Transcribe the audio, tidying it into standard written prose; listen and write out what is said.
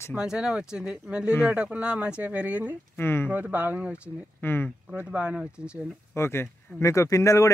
మంచిగానే వచ్చింది. మేము నీళ్ళు పెట్టకుండా మంచిగా పెరిగింది. గ్రోత్ బాగానే వచ్చింది. గ్రోత్ బాగానే వచ్చింది చేను. ఓకే, మీకు పిందెలు కూడా.